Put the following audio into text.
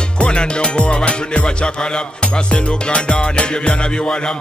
Kona ndongo abantu ne bacakala baseluganda n'ebyo byana biwala.